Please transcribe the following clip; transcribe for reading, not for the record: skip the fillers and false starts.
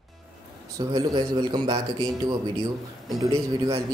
So hello guys, welcome back again to a video. In today's video I'll be